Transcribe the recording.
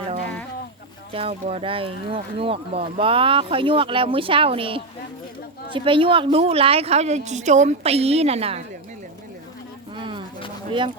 ลอง เจ้าบ่ได้ยวกยวกบ่ บ่ ค่อยยวกแล้วมื้อเช้านี่ สิไปยวกดุหลายเขาจะโจมตีนั่นน่ะ เลี้ยง